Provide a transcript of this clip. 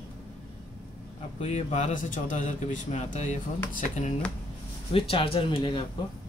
आपको ये 12 से 14 हज़ार के बीच में आता है ये phone second hand में, विद चार्जर मिलेगा आपको।